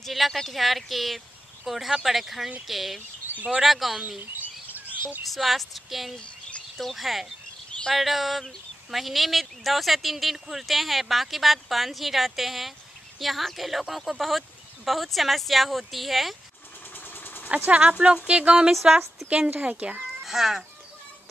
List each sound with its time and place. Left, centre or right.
0.0 s speech: centre
4.4 s chirp: right
5.3 s speech: centre
6.1 s bird: left
6.8 s speech: centre
16.9 s vehicle: left
17.6 s speech: right
20.2 s speech: centre